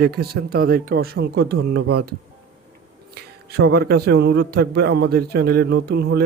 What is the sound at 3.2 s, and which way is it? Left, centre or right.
Speech, right.